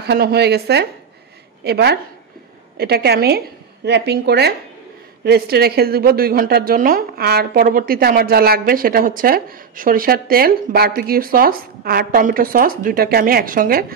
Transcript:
মাখানো হয়ে গেছে। এবার এটাকে আমি র্যাপিং করে রেস্টে রেখে দিব 2 ঘন্টার জন্য। আর পরবর্তীতে আমার যা লাগবে সেটা হচ্ছে সরিষার তেল, বারবিকিউ সস আর টমেটো সস, দুইটাকে আমি একসঙ্গে।